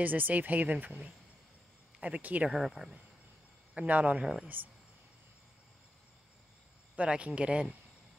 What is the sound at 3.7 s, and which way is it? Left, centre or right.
Speech, right.